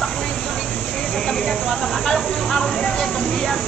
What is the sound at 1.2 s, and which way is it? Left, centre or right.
Speech, centre.